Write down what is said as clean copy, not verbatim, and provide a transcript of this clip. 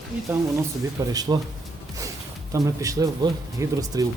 І там воно собі перейшло. Там ми пішли в гідрострілку.